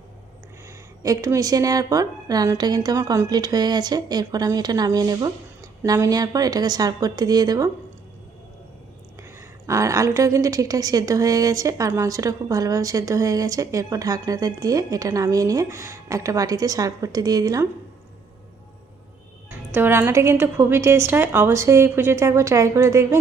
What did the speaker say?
একটু মিশিয়ে নেওয়ার পর রান্নাটা কিন্তু আমার কমপ্লিট হয়ে গেছে। এরপর আমি এটা নামিয়ে নেব। নামিয়ে নেওয়ার পর এটাকে সার্ভ করতে দিয়ে দেব। আর আলুটাও কিন্তু ঠিকঠাক সেদ্ধ হয়ে গেছে আর মাংসটা খুব ভালোভাবে সেদ্ধ হয়ে গেছে। এরপর ঢাকনাটা দিয়ে এটা নামিয়ে নিয়ে একটা বাটিতে সার্ভ করতে দিয়ে দিলাম। তো রান্নাটা কিন্তু খুবই টেস্ট হয়, অবশ্যই এই পুজোতে একবার ট্রাই করে দেখবেন।